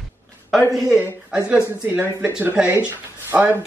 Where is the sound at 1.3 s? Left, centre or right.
Centre.